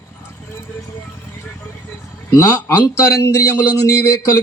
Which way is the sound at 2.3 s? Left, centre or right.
Left.